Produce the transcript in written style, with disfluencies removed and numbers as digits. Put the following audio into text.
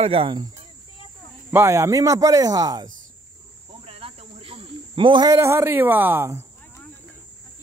Vaya, mismas parejas. Mujeres arriba.